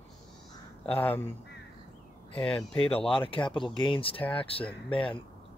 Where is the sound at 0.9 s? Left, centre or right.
Centre.